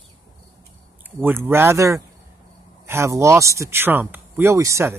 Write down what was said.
Would rather have lost to Trump. We always said it.